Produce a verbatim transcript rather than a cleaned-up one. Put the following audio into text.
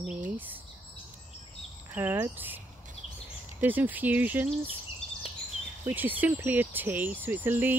These herbs. There's infusions, which is simply a tea, so it's a leaf.